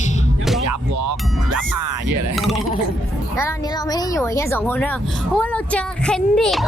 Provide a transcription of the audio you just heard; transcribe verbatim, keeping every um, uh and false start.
ยับวอล์กยับอาเหี้ยเลย แล้วตอนนี้เราไม่ได้อยู่กันแค่สองคนด้วยเพราะว่าเราเจอเคนดิก